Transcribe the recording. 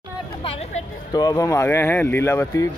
तो अब हम आ गए हैं लीलावती।